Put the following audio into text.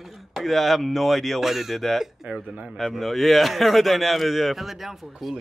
Look at that. I have no idea why they did that. Aerodynamics. I have no, yeah, aerodynamics, yeah. Hella downforce. Cooling.